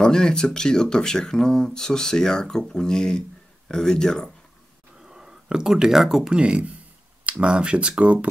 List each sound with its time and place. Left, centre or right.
0.0 s speech: centre
4.9 s speech: centre